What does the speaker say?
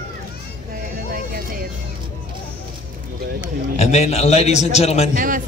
And then, ladies and gentlemen,